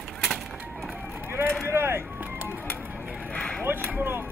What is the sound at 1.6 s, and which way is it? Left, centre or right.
Vehicle, right.